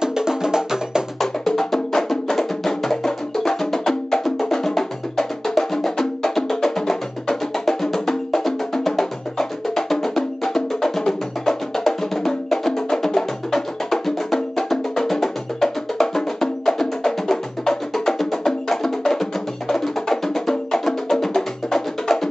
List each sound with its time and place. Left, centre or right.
0.0 s music: centre
1.2 s music: centre